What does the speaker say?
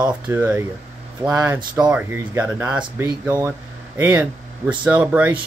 Off to a flying start here. He's got a nice beat going, and we're